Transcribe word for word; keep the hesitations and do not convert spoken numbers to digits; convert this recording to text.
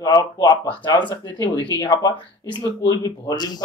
को आप पहचान सकते थे। वो देखिए यहाँ पर इसमें कोई भी वॉल्यूम का।